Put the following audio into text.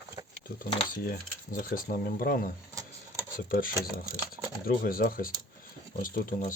Тут у нас є захисна мембрана, це перший захист. І другий захист, ось тут у нас.